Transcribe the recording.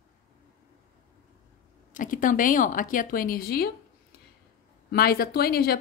Aqui também, ó, aqui é a tua energia, mas a tua energia